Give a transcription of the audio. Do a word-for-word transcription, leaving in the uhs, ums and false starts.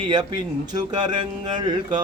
പിഞ്ചുകരങ്ങൾ.